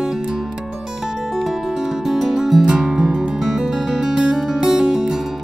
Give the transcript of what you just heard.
(no speech)